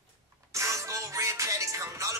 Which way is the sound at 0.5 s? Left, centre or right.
Right.